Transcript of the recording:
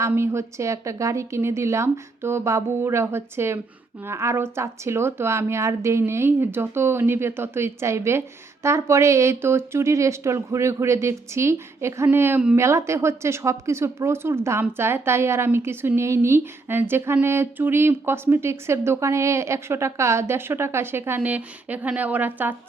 আমি হচ্ছে একটা গাড়ি কিনে দিলাম। তো বাবুরা হচ্ছে আরও চাচ্ছিল, তো আমি আর দেই নেই, যত নিবে ততই চাইবে। তারপরে এই তো চুড়ির স্টল ঘুরে ঘুরে দেখছি। এখানে মেলাতে হচ্ছে সব কিছু প্রচুর দাম চায়, তাই আর আমি কিছু নেইনি। যেখানে চুড়ি কসমেটিক্সের দোকানে 100 টাকা 150 টাকা, সেখানে এখানে ওরা চাচ্ছে।